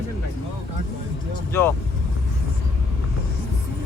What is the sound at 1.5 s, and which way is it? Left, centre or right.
Speech, centre.